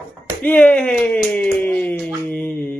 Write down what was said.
Yay!